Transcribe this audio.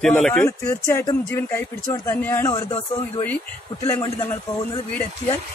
നിലയ്ക്ക് തീർച്ചയായിട്ടും ജീവൻ കൈ പിടിച്ചുകൊണ്ട് തന്നെയാണ് ഓരോ ദിവസവും ഇതുവഴി കുട്ടികളെ കൊണ്ട് ഞങ്ങൾ പോകുന്നത്. വീടെത്തിയാൽ.